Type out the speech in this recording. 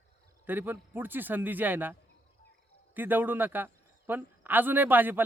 तरी पण पुढची संधी जी आहे ना ती दौडू नका. पण अजूनही भाजीपाला.